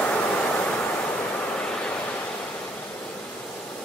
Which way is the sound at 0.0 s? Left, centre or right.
Centre.